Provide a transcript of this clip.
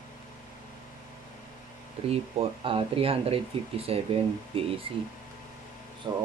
357 VAC. So,